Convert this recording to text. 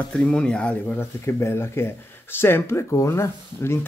Matrimoniale, guardate che bella che è, sempre con l'interno.